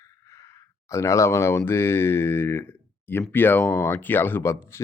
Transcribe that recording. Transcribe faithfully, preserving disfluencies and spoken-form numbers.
அதனால் அவனை வந்து எம்பியாகவும் ஆக்கி அழகு பார்த்துச்சு.